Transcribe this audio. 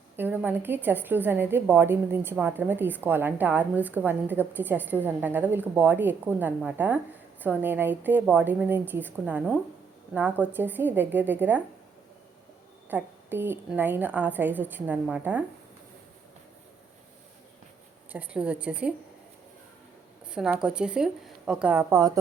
ఇప్పుడు మనకి chest loose అనేది బాడీ మీద నుంచి మాత్రమే తీసుకోవాలి. అంటే ఆర్మ్ లూజ్కి 1 ఇంచ్ కప్పితే చెస్ట్ లూజ్ అంటాం కదా, వీళ్ళకి బాడీ ఎక్కువ ఉందన్నమాట. సో నేనైతే బాడీ మీద నుంచి తీసుకున్నాను. నాకు వచ్చేసి దగ్గర దగ్గర 39 ఆ సైజ్ వచ్చిందనమాట చెస్ట్ లూజ్ వచ్చేసి. సో నాకు వచ్చేసి ఒక పావు.